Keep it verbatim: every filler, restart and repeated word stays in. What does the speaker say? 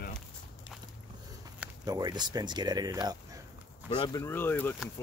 Know. Don't worry, the spins get edited out. But I've been really looking forward.